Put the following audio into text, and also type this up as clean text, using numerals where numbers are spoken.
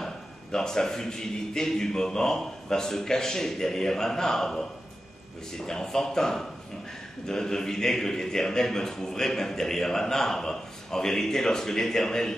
Dans sa futilité du moment, va se cacher derrière un arbre. Mais c'était enfantin de deviner que l'Éternel me trouverait même derrière un arbre. En vérité, lorsque l'Éternel